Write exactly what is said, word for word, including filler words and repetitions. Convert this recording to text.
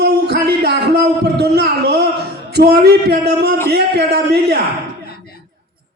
હું ખાલી દાખલા ઉપર તો ના લો, ચોવીસ પેડામાં બે પેડા મેલ્યા.